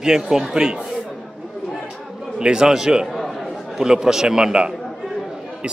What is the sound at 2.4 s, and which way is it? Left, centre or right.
Speech, right.